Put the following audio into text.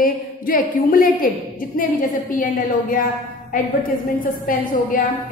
जो एक्यूमुलेटेड जितने भी, जैसे P&L हो गया, एडवर्टाइजमेंट सस्पेंस हो गया,